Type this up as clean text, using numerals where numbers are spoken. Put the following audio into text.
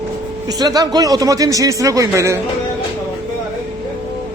Üstüne tam koyun, otomatiğin şeyin üstüne koyun böyle.